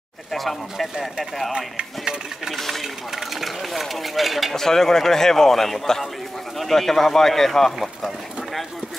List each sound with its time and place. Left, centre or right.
0.3 s speech: centre
1.8 s speech: right
2.5 s a man's voice: centre
2.8 s speech: centre
4.6 s a man's voice: centre